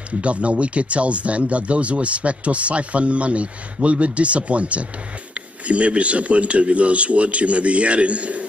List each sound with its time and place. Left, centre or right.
0.2 s speech: right